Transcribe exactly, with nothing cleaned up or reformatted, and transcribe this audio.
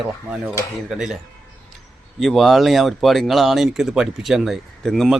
റഹ്മാൻ റഹീം. കണ്ടില്ലേ ഈ വാളിന് ഞാൻ ഒരുപാട്, നിങ്ങളാണ് എനിക്കിത് പഠിപ്പിച്ചു തന്നത്. തെങ്ങുമ്മ.